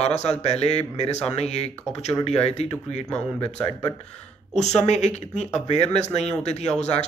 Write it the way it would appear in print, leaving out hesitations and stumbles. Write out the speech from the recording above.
12 साल पहले मेरे सामने ये एक अपॉर्चुनिटी आई थी to create my own website, but उस समय एक इतनी अवेयरनेस नहीं होती थी। I was